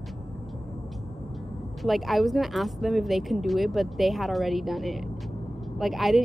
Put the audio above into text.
Like, I was gonna ask them if they can do it, but they had already done it. Like, I didn't.